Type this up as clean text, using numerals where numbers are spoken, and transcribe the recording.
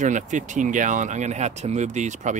They're in a 15 gallon. I'm gonna have to move these probably.